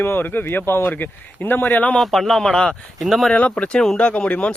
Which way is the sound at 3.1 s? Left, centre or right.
Centre.